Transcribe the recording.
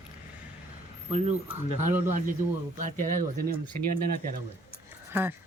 પણ હારો તો આજ લીધું, આ પહેરાય વાંધો નહીં, શનિવારના ના પહેરાવે. હા.